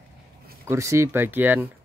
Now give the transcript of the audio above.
Kursi bagian